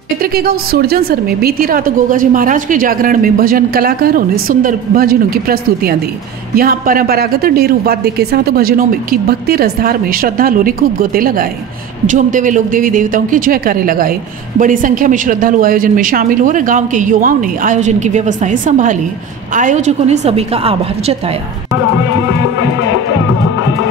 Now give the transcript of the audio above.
क्षेत्र के गांव सुरजनसर में बीती रात गोगा जी महाराज के जागरण में भजन कलाकारों ने सुंदर भजनों की प्रस्तुतियां दी। यहां परंपरागत डेरू वाद्य के साथ भजनों की भक्ति रसधार में श्रद्धालुओं ने खूब गोते लगाए। झूमते हुए लोग देवी देवताओं के जयकारे लगाए। बड़ी संख्या में श्रद्धालु आयोजन में शामिल हुए और गांव के युवाओं ने आयोजन की व्यवस्थाएं संभाली। आयोजकों ने सभी का आभार जताया।